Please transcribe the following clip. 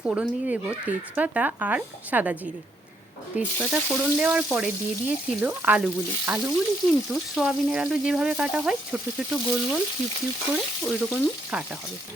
ফোড়ন দিয়ে দেবো তেজপাতা আর সাদা জিরে। তেজপাতা ফোড়ন দেওয়ার পরে দিয়ে দিয়েছিল আলুগুলি। আলুগুলি কিন্তু সোয়াবিনের আলু যেভাবে কাটা হয়, ছোটো ছোটো গোল গোল কিউব কিউব করে ওই রকমই কাটা হবে।